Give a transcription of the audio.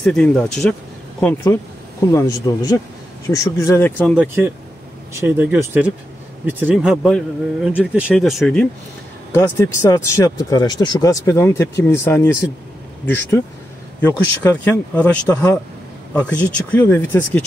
İstediğinde açacak. Kontrol kullanıcıda olacak. Şimdi şu güzel ekrandaki şeyi de gösterip bitireyim. Öncelikle şey de söyleyeyim. Gaz tepkisi artışı yaptık araçta. Şu gaz pedalının tepki milisaniyesi düştü. Yokuş çıkarken araç daha akıcı çıkıyor ve vites